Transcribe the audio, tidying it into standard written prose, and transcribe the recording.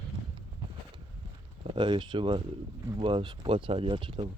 A jeszcze ma spłacania, czy tam.